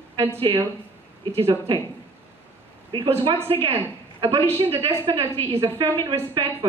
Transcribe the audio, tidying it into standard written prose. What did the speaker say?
until it is obtained. Because once again, abolishing the death penalty is affirming respect for